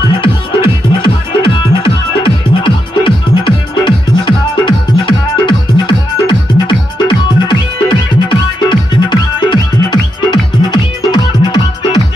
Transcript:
(no speech)